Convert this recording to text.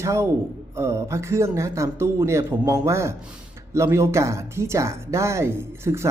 ช่า พระเครื่องนะตามตู้เนี่ยผมมองว่า เรามีโอกาสที่จะได้ศึกษา